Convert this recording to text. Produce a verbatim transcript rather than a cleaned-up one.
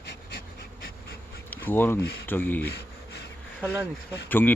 그거는 저기 산란있어? 격리.